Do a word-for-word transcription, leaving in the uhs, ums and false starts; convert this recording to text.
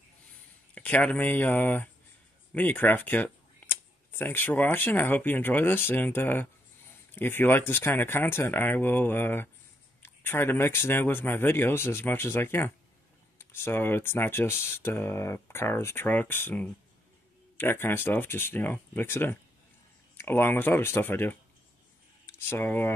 Academy uh, Minicraft kit. Thanks for watching. I hope you enjoy this, and uh, if you like this kind of content, I will uh, try to mix it in with my videos as much as I can. So it's not just uh, cars, trucks, and that kind of stuff. Just, you know, mix it in along with other stuff I do. So, uh,